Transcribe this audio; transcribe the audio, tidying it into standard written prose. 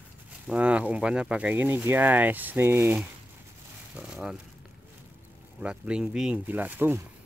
Nah, umpannya pakai gini guys nih. Ulat bling-bling bilatung.